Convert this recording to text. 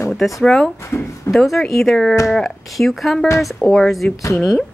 With this row, those are either cucumbers or zucchini.